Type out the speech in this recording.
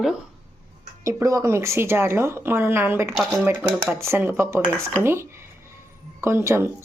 ఇప్పుడు ఒక మిక్సీ జార్లో మనం నానబెట్టి పక్కన పెట్టుకున్న పచ్చిశనగపప్పు వేసుకుని కొంచెం.